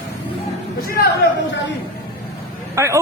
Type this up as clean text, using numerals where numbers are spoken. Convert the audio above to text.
မရှိတော့ဘူးပုံရှာပြီ။ အဲ့။